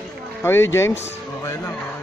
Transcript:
How are you, James? Okay lang.